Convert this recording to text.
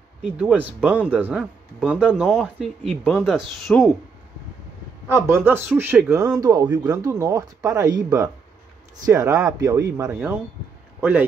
Em duas bandas, né? Banda Norte e Banda Sul. A Banda Sul chegando ao Rio Grande do Norte, Paraíba, Ceará, Piauí, Maranhão. Olha aí.